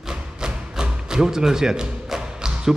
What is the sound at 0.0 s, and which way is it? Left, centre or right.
A man's voice, centre.